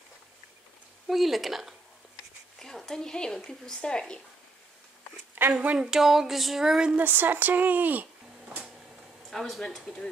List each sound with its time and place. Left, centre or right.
1.0 s speech: centre
2.6 s speech: centre
5.4 s a woman's voice: right
5.8 s speech: centre
7.0 s speech: right
9.3 s speech: centre